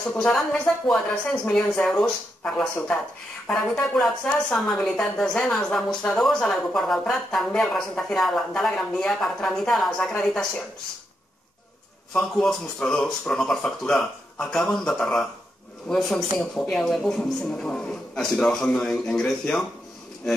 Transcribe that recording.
Suposaran més de 400 milions d'euros per la ciutat. Per evitar col·lapses s'han habilitat desenes de mostradors a l'aeroport del Prat, també al recinte firal de la Gran Via, per tramitar les acreditacions. Fan cua als mostradors, però no per facturar. Acaben d'aterrar. We're from Singapore. Yeah, we're both from Singapore. Estoy trabajando en Grecia.